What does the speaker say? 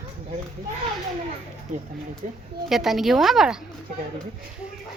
येताना घेऊ हा बाळा.